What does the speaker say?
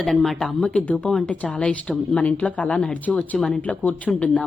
అనమాట. అమ్మకి ధూపం అంటే చాలా ఇష్టం. మన ఇంట్లోకి అలా నడిచి వచ్చి మన ఇంట్లో కూర్చుంటుంది.